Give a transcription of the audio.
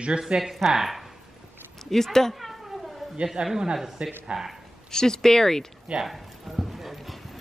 Your six pack. You Yes, everyone has a six pack. She's buried. Yeah.